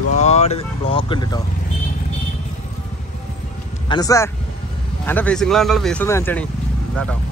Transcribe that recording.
ഒരുപാട് ബ്ലോക്ക് ഉണ്ട് കേട്ടോ. അനസേ, എന്റെ ഫേസ് നിങ്ങളാണ്ടുള്ള ഫേസ് ഒന്ന് കാണിച്ചാണേ. എന്താട്ടോ.